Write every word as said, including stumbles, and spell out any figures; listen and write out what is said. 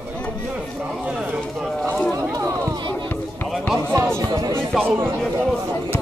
Dobře, správně. Ale aplaus publika ovlivňuje polotu.